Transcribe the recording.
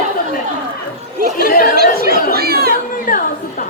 있었는데 없었다.